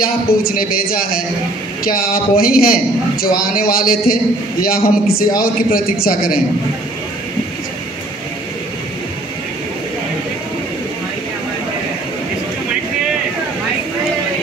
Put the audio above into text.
यह पूछने भेजा है, क्या आप वही हैं जो आने वाले थे या हम किसी और की प्रतीक्षा करें?